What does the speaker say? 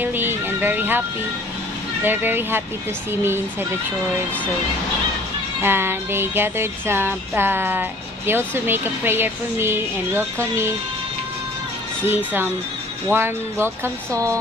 And very happy. They're very happy to see me inside the church. So they gathered some, they also make a prayer for me and welcome me, sing some warm welcome song.